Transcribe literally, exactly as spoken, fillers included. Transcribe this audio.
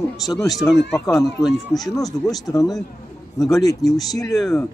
С одной стороны, пока она туда не включена, с другой стороны, многолетние усилия.